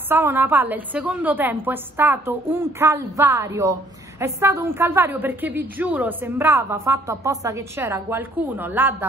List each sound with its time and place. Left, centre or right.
0.1 s a woman's voice: centre